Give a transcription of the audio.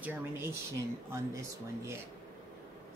Germination on this one yet.